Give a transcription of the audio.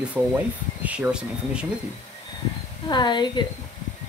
Beautiful wife share some information with you. Hi.